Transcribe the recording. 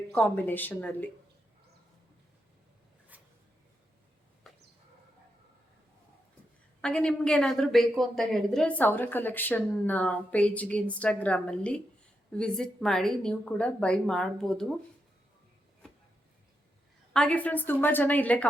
ಕಾಂಬಿನೇಷನಲ್ಲಿ. ಹಾಗೆ ನಿಮ್ಗೆ ಏನಾದರೂ ಬೇಕು ಅಂತ ಹೇಳಿದ್ರೆ ಸೌರ ಕಲೆಕ್ಷನ್ ಪೇಜ್ಗೆ ಇನ್ಸ್ಟಾಗ್ರಾಮಲ್ಲಿ ವಿಸಿಟ್ ಮಾಡಿ, ನೀವು ಕೂಡ ಬೈ ಮಾಡ್ಬೋದು. ಹಾಗೆ ಫ್ರೆಂಡ್ಸ್, ತುಂಬ ಜನ ಇಲ್ಲೇ.